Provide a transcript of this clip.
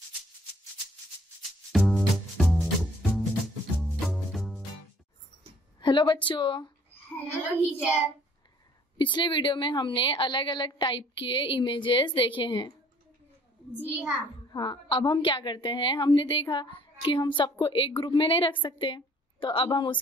Hello बच्चों। Hello teacher. पिछले video में हमने अलग अलग टाइप के इमेजेस देखे हैं। जी हाँ। हाँ, अब हम क्या करते हैं, हमने देखा कि हम सबको एक ग्रुप में नहीं रख सकते, तो अब हम उस।